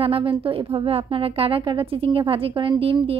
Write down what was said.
জানাবেন তো এভাবে আপনারা কারা কারা চিচিঙ্গা ভাজি করেন ডিম দিয়ে।